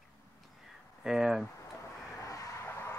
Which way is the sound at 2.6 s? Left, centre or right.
Left.